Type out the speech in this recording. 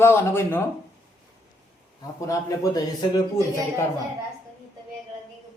भावानं बहिण, आपण आपल्या पद्धतीने सगळं पोरीसाठी करणार. वेगळा चेहरा असतो, इथं वेगळा.